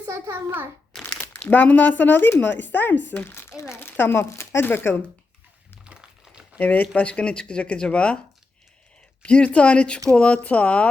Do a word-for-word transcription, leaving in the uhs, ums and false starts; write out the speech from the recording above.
Zaten var. Ben bundan sana alayım mı? İster misin? Evet. Tamam. Hadi bakalım. Evet, başka ne çıkacak acaba? Bir tane çikolata.